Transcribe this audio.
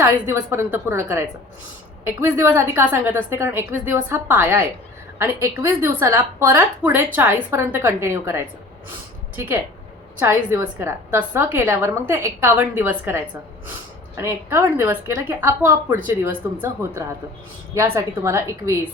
40 दिवसपर्यंत पूर्ण करायचं. 21 दिवस आधी का सांगत असते? कारण 21 दिवस हा पाया आहे आणि 21 दिवसाला परत पुढे 40पर्यंत कंटिन्यू करायचं. ठीक आहे, 40 दिवस करा. तसं केल्यावर मग ते 51 दिवस करायचं आणि 51 दिवस केलं की आपोआप पुढचे दिवस तुमचं होत राहतं. यासाठी तुम्हाला 21.